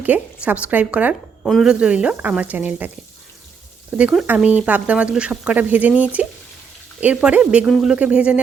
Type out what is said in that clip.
Subscribe করার অনুরোধ রইল আমার চ্যানেলটাকে। তো দেখুন, আমি পাবদা মাছগুলো সবকটা ভেজে নিয়েছি। এরপরে বেগুনগুলোকে ভেজে নেব।